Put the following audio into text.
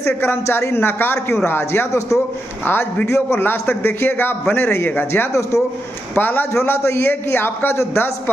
से कर्मचारी नकार क्यों रहा। जी हाँ दोस्तों, आज वीडियो को लास्ट तक देखिएगा, बने रहिएगा। जी हाँ दोस्तों, पहला झोला तो ये कि आपका जो 10,